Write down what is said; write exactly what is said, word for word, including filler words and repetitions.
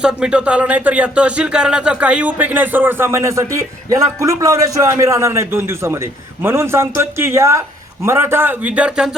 दिवसात मिटवता आला नाही तर या तहसील कार्यालयाचा काही उपयोग नाही सर्वसामान्यासाठी. याला कुलूप लावल्याशिवाय आम्ही राहणार नाही दोन दिवसामध्ये. म्हणून सांगतो की या मराठा विद्यार्थ्यांचं.